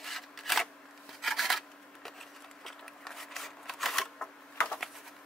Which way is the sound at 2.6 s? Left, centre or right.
Centre.